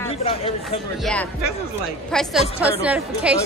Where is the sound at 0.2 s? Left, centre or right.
Centre.